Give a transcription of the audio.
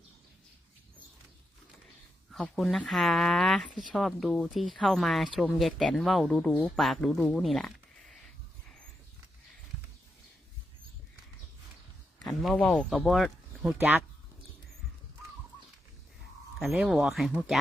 ขอบคุณนะคะ ที่ชอบดูที่เข้ามาชมยายแตนเว้าดูดูปากดูดูนี่แหละ คันว่าเว้าก็บ่ฮู้จัก ก็เลยบอกให้ฮู้จัก